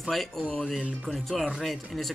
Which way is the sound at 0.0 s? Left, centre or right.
Centre.